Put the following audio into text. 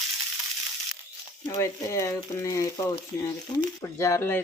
ఇవైతే ఆగుతున్నాయి, అయిపోవచ్చినాయి ఆగటం. ఇప్పుడు జార్లో.